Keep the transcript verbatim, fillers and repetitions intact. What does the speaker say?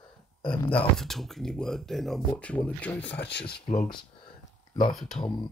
Um, now for talking your word then, I'm watching one of Joe Fash's vlogs, Life of Tom.